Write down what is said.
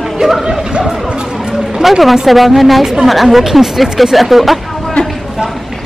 May pa man Sabangan, nice pa man ang walking streets kaysa ato ah.